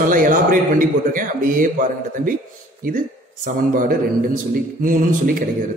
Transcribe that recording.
நல்லா எலாபரேட் பண்ணி போட்டிருக்கேன், அப்படியே பாருங்க தம்பி. இது சமன்பாடு 2ன்னு சொல்லி 3ன்னு சொல்லி கிடைக்கிறது.